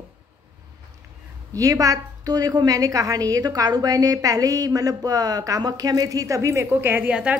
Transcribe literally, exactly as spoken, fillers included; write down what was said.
ये बात तो देखो मैंने कहा नहीं, ये तो कालूबाई ने पहले ही मतलब कामाख्या में थी तभी मेरे को कह दिया था।